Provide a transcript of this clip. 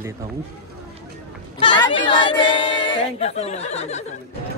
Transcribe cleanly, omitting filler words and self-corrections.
लेता हूँ। Thank you so much, thank you so much.